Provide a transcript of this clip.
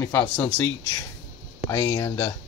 25 cents each. And